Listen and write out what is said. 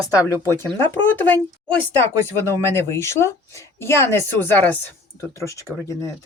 Ставлю потім на противень. Ось так ось воно в мене вийшло. Я несу зараз, тут трошечки вроді не.